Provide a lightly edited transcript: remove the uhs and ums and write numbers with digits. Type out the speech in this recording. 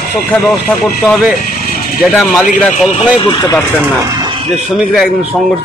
সুরক্ষা ব্যবস্থা করতে হবে, যেটা মালিকরা কল্পনাই করতে পারতেন না যে শ্রমিকরা একদিন সংগঠিত।